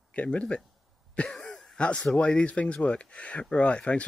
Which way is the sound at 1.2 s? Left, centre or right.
Centre.